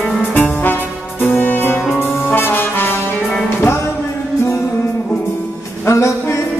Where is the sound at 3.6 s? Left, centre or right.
Left.